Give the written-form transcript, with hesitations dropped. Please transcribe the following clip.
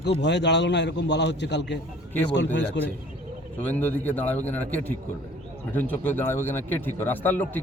কেউ ভয়ে দাঁড়ালো না, এরকম বলা হচ্ছে কালকে কে বলতে যাচ্ছে? শুভেন্দু দিকে দাঁড়াবে কিনা কে ঠিক করবে? মিঠুন চক্রবর্তী দাঁড়াবে কিনা কে ঠিক করবে? রাস্তার লোক ঠিক।